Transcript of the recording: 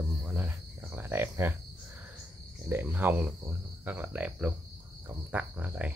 Của nó rất là đẹp ha, đệm hông của nó rất là đẹp luôn, công tắc nó đây.